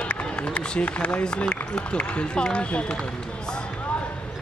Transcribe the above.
কিন্তু সে খেলা is like ওই তো খেলতে জানি, খেলতে পারি, ব্যাস।